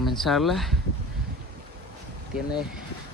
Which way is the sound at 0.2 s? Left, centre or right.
Centre.